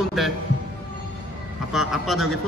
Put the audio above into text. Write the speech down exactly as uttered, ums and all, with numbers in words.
손 대. 아빠, 아빠 저기 손.